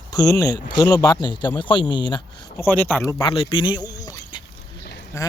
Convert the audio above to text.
พื้นเนี่ยพื้นรถบัสเนี่ยจะไม่ค่อยมีนะไม่ค่อยได้ตัดรถบัสเลยปีนี้โอ้ย นะฮะ